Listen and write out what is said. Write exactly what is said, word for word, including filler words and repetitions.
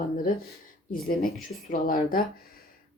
Olanları izlemek şu sıralarda.